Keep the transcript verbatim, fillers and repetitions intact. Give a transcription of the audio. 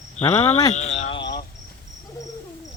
มามามามา เออเอาเอา